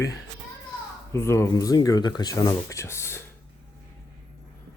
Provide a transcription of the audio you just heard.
Buzdolabımızın gövde kaçağına bakacağız.